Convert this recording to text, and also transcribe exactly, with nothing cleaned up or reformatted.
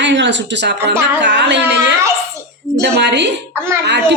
சாயங்காலம் சுட்டு சாப்பிட்றாங்க. காலையிலேயே இந்த மாதிரி ஆட்டி.